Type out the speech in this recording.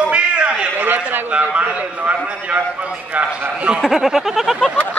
Mira, y el borracho, la madre la van a llevar para mi casa. No.